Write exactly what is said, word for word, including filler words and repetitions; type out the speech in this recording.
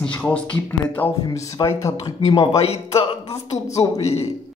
Nicht raus, gebt nicht auf, ihr müsst weiter drücken, immer weiter. Das tut so weh.